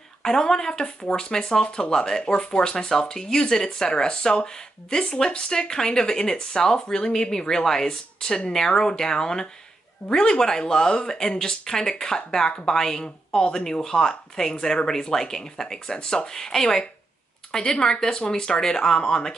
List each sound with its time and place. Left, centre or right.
0.2 s speech: centre